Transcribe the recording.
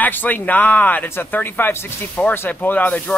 Actually not. It's a 3564, so I pulled it out of the drawer.